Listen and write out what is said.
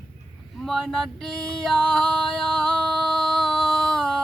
ময়নাটিয়া।